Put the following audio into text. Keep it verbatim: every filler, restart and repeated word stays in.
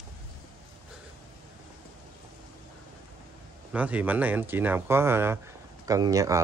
Nó thì mảnh này anh chị nào có cần nhà ở.